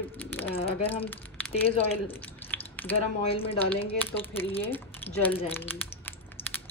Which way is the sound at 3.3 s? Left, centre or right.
Left.